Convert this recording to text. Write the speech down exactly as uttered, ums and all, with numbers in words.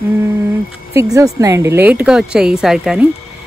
Figs వస్తున్నాయండి, లేట్గా వచ్చాయి ఈసారి కానీ.